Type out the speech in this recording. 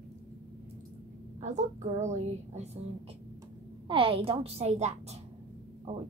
I look girly, I think. Hey, don't say that. Oh.